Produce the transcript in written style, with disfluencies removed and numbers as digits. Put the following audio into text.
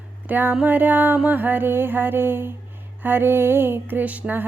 Rama Rama Hare Hare. Hare Krishna.